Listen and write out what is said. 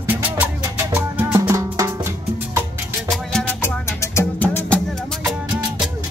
Mover igual que Juana. Llego a bailar a Juana, me quedo hasta las 6 de la mañana.